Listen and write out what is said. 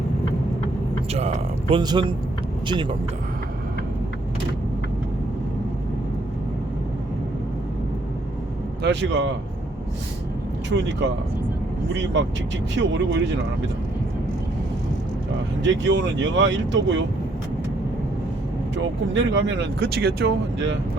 자, 본선 진입합니다. 날씨가 추우니까 물이 막 직직 튀어오르고 이러지는 않습니다. 자, 현재 기온은 영하 1도고요. 조금 내려가면은 그치겠죠. 이제.